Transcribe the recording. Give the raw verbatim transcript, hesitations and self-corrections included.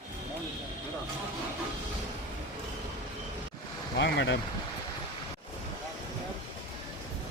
வாங்க மேடம்.